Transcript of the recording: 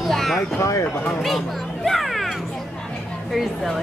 Mai Tai or Bahama Mama? You're silly.